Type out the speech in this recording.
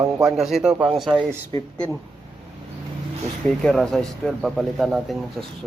Pang kuan kasi ito, pang size 15. Yung speaker, size 12, papalitan natin sa susunod.